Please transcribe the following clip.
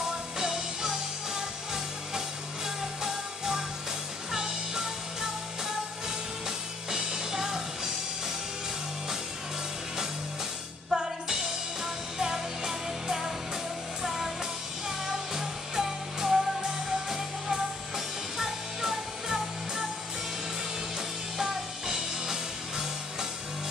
So he wouldn't have cancer, make the syrup her warm. Touch yourself, the baby Jesus wept. But he spit in on his belly and it felt real swell. And now he'll spend forever in hell. 'Cause you touched yourself, the baby Jesus wept.